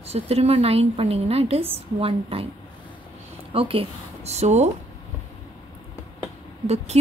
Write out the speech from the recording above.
So திரும்ப 9 பண்ணிங்கன்னா it is 1 time. Okay, so the